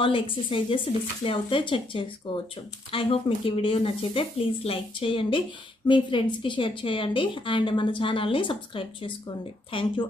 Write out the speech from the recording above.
All exercises display అవుతాయి, check చేసుకోవచ్చు. I hope మీకు ఈ వీడియో నచ్చితే ప్లీజ్ లైక్ చేయండి, మీ ఫ్రెండ్స్కి షేర్ చేయండి అండ్ మన ఛానల్ని సబ్స్క్రైబ్ చేసుకోండి. Thank you.